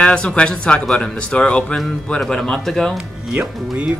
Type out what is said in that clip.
Have some questions to talk about him. The store opened, what, about a month ago? Yep, we've